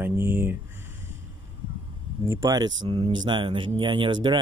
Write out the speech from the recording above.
Не париться, не знаю, я не разбираюсь.